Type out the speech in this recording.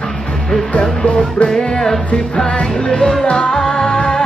ให้เป็นบทเรียนที่แพงเหลือหลาย